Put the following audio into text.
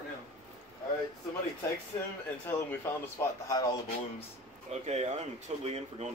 Now. Alright, somebody text him and tell him we found a spot to hide all the balloons. Okay, I'm totally in for going.